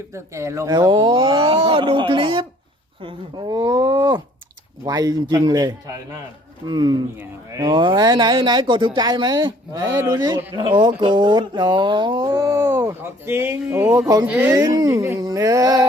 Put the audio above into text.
ตั้งแต่ลง โอ้ดูคลิป โอ้ไวจริง ๆ เลย ชัยนาท อืม นี่ไงครับ โอ้ยไหนไหนกดถูกใจไหมไหนดูสิโอ้กดโอ้ ของจริง โอ้ของจริงเนี่ย